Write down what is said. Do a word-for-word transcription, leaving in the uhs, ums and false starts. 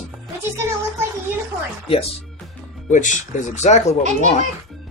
Which is gonna look like a unicorn. Yes. Which is exactly what we want.